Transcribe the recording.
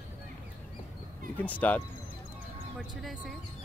You can start. What should I say?